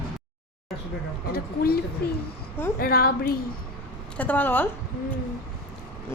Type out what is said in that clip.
এটা কুলফি। হুম? রাবড়ি। খেতে ভালো বল। হুম।